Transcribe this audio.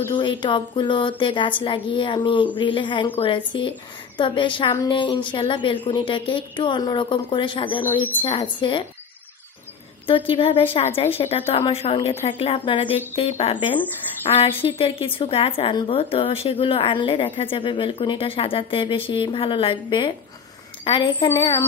শুধু এই টবগুলোতে গাছ লাগিয়ে আমি গ্রিলে হ্যাং করেছি। তবে সামনে ইনশাল্লাহ বেলকুনিটাকে একটু অন্যরকম করে সাজানোর ইচ্ছা আছে। তো কিভাবে সাজাই সেটা তো আমার সঙ্গে থাকলে আপনারা দেখতেই পাবেন। আর শীতের কিছু গাছ আনবো, তো সেগুলো আনলে দেখা যাবে বেলকুনিটা সাজাতে বেশি ভালো লাগবে। আর এখানে।